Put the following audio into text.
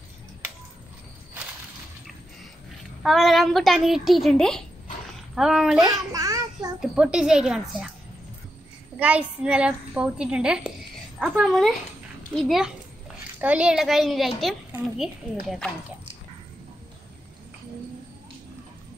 അവളെ റംബുട്ടാൻ കിട്ടിയിട്ടുണ്ട്. അപ്പോൾ നമ്മൾ ഇത് പൊട്ടിച്ചായിട്ട് കാണിച്ചു തരാം. ഗൈസ്, ഇന്നലെ പോത്തിട്ടുണ്ട്. അപ്പോൾ നമ്മൾ ഇത് തൊലിയുള്ള കഴിഞ്ഞിട്ടായിട്ട് നമുക്ക് ഇവിടെ കാണിക്കാം.